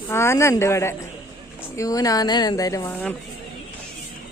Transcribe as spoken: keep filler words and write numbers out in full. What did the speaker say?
ആന ഉണ്ട് ഇവിടെ. ഇവൻ ആനേനെ എന്തായാലും വാങ്ങണം.